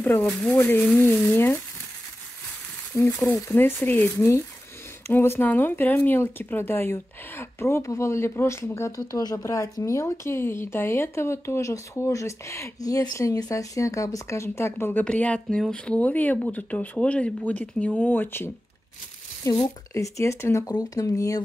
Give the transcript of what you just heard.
Выбрала более-менее не крупный, средний. Но в основном прям мелкие продают. Пробовала ли в прошлом году тоже брать мелкие, и до этого тоже всхожесть. Если не совсем, как бы скажем так, благоприятные условия будут, то всхожесть будет не очень. И лук, естественно, крупным не